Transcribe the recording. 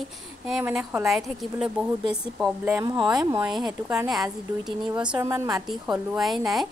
মানে সলাই থাকিবলৈ বহুত বেছি প্ৰব্লেম হয়। মই সেইটো কাৰণে আজি 2-3 বছৰমান মাটি সলোৱাই নাই।